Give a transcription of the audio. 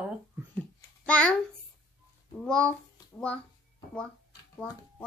Bounce. Whoa, whoa, whoa, whoa.